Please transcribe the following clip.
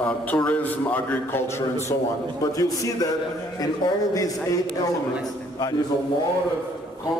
Tourism, agriculture, and so on. But you'll see that in all these 8 elements, there's a lot of